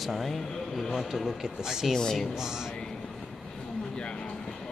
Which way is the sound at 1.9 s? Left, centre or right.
Centre.